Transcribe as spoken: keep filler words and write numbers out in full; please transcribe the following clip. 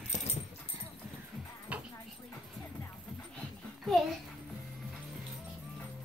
Yeah.